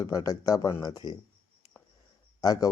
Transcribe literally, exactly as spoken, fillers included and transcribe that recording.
ભટકતા પણ નથી. આ.